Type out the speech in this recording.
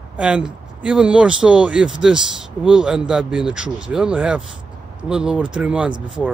And even more so if this will end up being the truth. We only have a little over 3 months before.